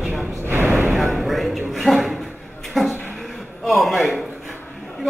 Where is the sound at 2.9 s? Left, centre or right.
Left.